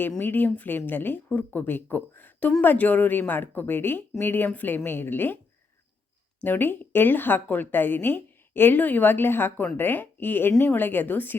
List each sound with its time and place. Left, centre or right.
0.2 s a woman's voice: left
6.4 s a woman's voice: left